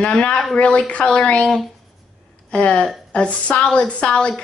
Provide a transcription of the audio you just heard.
And I'm not really coloring a solid, solid